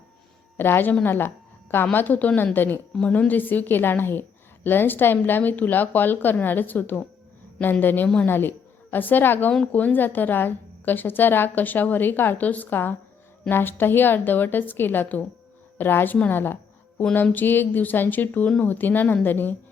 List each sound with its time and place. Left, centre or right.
0.5 s a woman's voice: left
8.0 s a woman's voice: left
8.3 s a woman's voice: left